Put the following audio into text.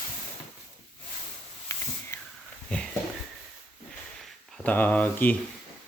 예. 바닥이.